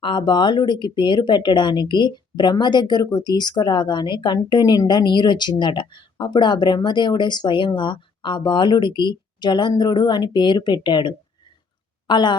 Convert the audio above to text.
ఆ బాలుడికి పేరు పెట్టడానికి బ్రహ్మ దగ్గరకు తీసుకురాగానే కంటి నిండా నీరు వచ్చిందట. అప్పుడు ఆ బ్రహ్మదేవుడే స్వయంగా ఆ బాలుడికి జలంధరుడు అని పేరు పెట్టాడు. అలా.